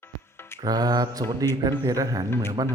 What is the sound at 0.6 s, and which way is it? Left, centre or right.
Mantra, right.